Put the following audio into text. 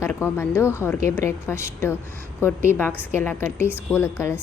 ಕರ್ಕೊಂಬಂದು ಅವ್ರಿಗೆ ಬ್ರೇಕ್ಫಾಸ್ಟು ಕೊಟ್ಟು, ಬಾಕ್ಸ್ಗೆಲ್ಲ ಕಟ್ಟಿ ಸ್ಕೂಲಿಗೆ ಕಳಿಸ್ದೆ.